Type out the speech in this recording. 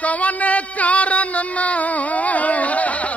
कवने कारण न।